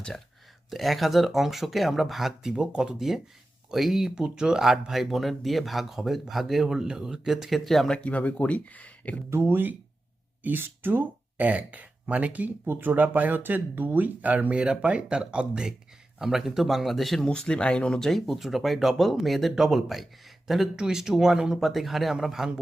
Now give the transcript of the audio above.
তো 1000 অংশকে আমরা ভাগ দিব কত দিয়ে? ওই পুত্র 8 ভাই বোনের দিয়ে ভাগ হবে। ভাগের ক্ষেত্রে আমরা কিভাবে করি? 2:1, মানে কি পুত্ররা পায় হচ্ছে 2 আর মেয়েরা পায় তার অর্ধেক। আমরা কিন্তু বাংলাদেশের মুসলিম আইন অনুযায়ী পুত্ররা পায় ডবল, মেয়েদের ডবল পায়। তাহলে 2:1 অনুপাতিক হারে আমরা ভাঙবো।